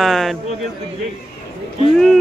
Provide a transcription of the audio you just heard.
Look at the gate.